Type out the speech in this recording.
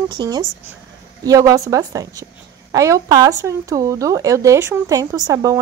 Branquinhas e eu gosto bastante. Aí eu passo em tudo, eu deixo um tempo o sabão.